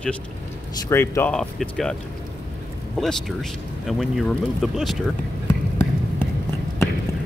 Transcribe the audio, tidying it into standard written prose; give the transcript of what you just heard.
Just scraped off. It's got blisters, and when you remove the blister,